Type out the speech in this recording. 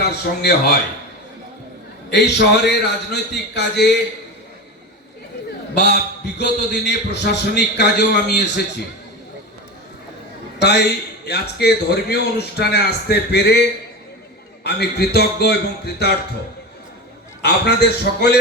তার সঙ্গে হয়। এই শহরে রাজনৈতিক কাজে বা বিগত দিনে প্রশাসনিক কাজেও আমি এসেছি। তাই আজকে ধর্মীয় অনুষ্ঠানে আসতে পেরে আমি কৃতজ্ঞ এবং কৃতার্থ। আপনাদের সকলের।